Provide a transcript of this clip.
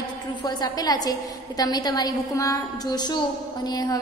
True false આપેલા છે, એ તમે તમારી બુકમાં જોશો અને હવે.